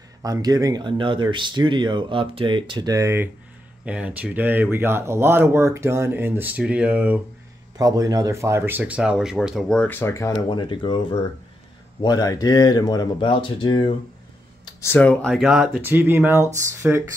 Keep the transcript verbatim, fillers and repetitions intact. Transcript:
I'm giving another studio update today, and today we got a lot of work done in the studio, probably another five or six hours worth of work. So I kind of wanted to go over what I did and what I'm about to do. So I got the T V mounts fixed.